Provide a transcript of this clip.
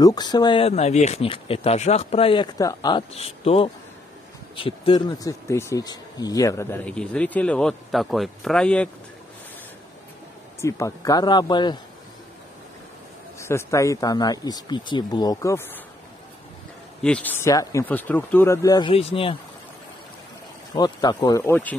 Люксовая на верхних этажах проекта от 114 тысяч евро, дорогие зрители. Вот такой проект, типа корабль. Состоит она из 5 блоков. Есть вся инфраструктура для жизни. Вот такой очень.